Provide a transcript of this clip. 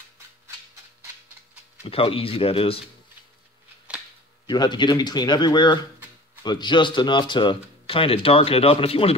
Look how easy that is. You don't have to get in between everywhere, but just enough to kind of darken it up. And if you wanted to